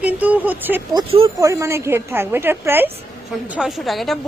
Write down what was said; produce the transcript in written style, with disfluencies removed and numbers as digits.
কিন্তু হচ্ছে প্রচুর পরিমাণে ঘের থাকবে। এটার প্রাইস 600 টাকা। এটা।